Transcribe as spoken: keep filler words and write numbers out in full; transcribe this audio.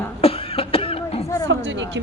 이 사람은 석준이 김.